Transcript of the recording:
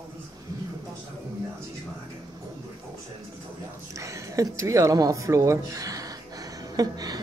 Nieuwe pasta combinaties maken. 100% Italiaanse. Twee allemaal, Floor.